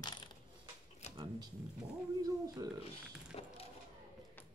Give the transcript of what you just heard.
And more resources.